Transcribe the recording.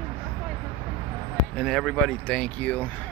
And everybody, thank you.